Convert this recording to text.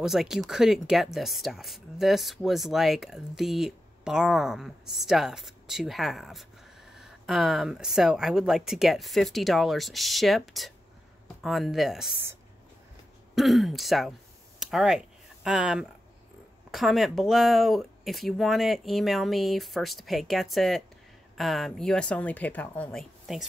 Was like, you couldn't get this stuff. This was like the bomb stuff to have. So I would like to get $50 shipped on this. So, all right. Comment below if you want it. Email me. First to pay gets it. US only, PayPal only. Thanks.